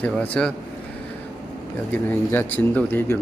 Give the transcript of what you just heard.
와서 여기는 이제 진도대교.